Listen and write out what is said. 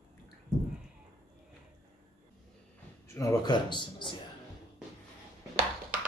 Şuna bakar mısınız ya?